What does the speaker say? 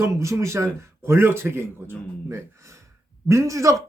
무시무시한 권력 체계인 거죠. 네. 민주적